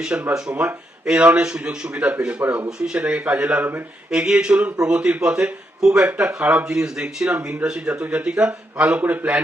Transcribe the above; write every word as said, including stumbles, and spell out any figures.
বা সময়, এই ধরনের সুযোগ সুবিধা পেলে পরে অবশ্যই সেটাকে কাজে লাগাবেন। এগিয়ে চলুন প্রগতির পথে। খুব একটা খারাপ জিনিস দেখছি না মীন রাশির জাতক জাতিকা, ভালো করে প্ল্যান।